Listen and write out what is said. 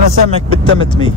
أنا سامعك بالتمتمي.